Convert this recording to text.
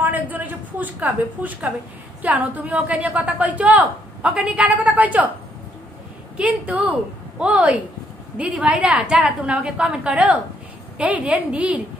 অনেকজন এসে ফুসকাবে ফুসকাবে, কেন তুমি ওকে নিয়ে কথা কইছো, ওকে নিয়ে কেন কথা কইছো? কিন্তু ওই দিদি ভাইরা যারা তোমরা আমাকে কমেন্ট করো, এই রেন্ডির।